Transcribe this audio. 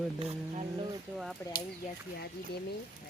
હાલો, જો આપણે આવી ગયા છીએ આજી ડેમે.